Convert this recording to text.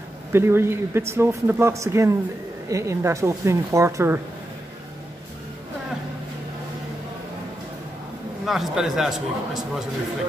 Billy, were you a bit slow from the blocks again in that opening quarter? Not as bad as last week, I suppose, when reflect.